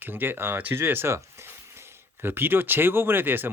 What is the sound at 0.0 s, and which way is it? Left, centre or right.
Speech, right.